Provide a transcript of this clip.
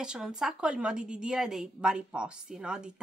Piacciono un sacco i modi di dire dei vari posti, no?